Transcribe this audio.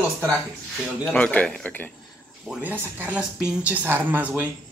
Los trajes. Sí, olvida los trajes. Volver a sacar las pinches armas, güey.